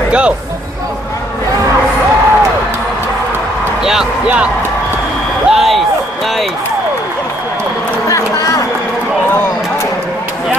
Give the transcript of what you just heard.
Go. Yeah, yeah. Nice, nice.